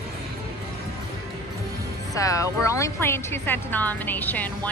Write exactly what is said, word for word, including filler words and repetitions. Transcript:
So we're only playing two cent denomination, one.